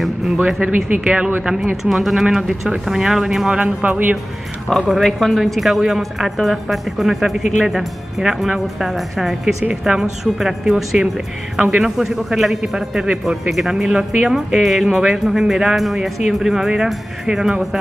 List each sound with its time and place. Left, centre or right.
0.6 s speech: right
1.0 s speech: centre
1.9 s a woman's voice: centre
3.5 s speech: right
4.8 s a woman's voice: centre